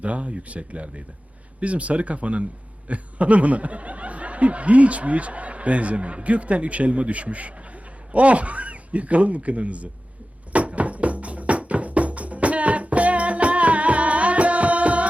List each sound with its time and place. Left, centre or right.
0.0 s a man's voice: right
10.5 s music: right